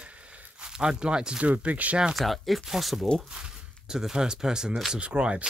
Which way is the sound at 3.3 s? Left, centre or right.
Centre.